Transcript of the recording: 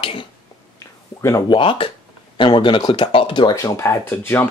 We're going to walk, and we're going to click the up directional pad to jump.